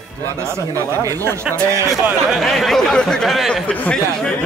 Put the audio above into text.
Do lado assim, Renato, é bem longe, tá? É, mano, pera aí.